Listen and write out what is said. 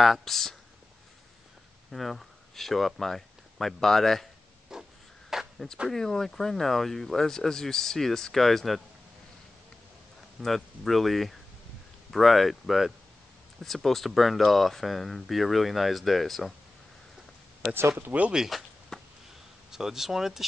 Apps, you know, show up my body. It's pretty, like right now, as you see, the sky is not really bright, but it's supposed to burn off and be a really nice day, so let's hope it will be. So I just wanted to